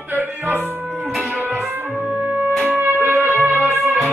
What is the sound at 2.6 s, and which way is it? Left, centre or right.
Music, right.